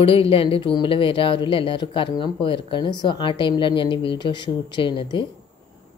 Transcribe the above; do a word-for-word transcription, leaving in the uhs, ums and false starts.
ഇല്ല, എന്റെ റൂമിൽ വേറെ ആരുമില്ല, എല്ലാവരും കറങ്ങാൻ പോയിരിക്കാണ്. സോ ആ ടൈമിലാണ് ഞാൻ ഈ വീഡിയോ ഷൂട്ട് ചെയ്യണത്.